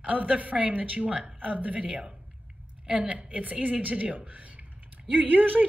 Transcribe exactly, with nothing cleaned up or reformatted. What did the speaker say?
of the frame that you want of the video. And it's easy to do. You usually